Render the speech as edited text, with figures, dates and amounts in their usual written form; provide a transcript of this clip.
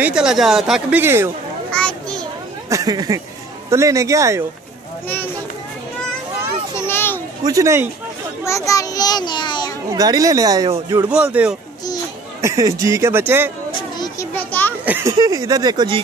नहीं चला जा रहा, थक भी गए हो? हाँ जी। तो लेने क्या आए हो? नहीं, कुछ नहीं। कुछ नहीं? मैं गाड़ी लेने आया हूँ। गाड़ी लेने आए हो? झूठ बोलते हो? जी। जी के बच्चे? जी के बच्चे। इधर देखो जी।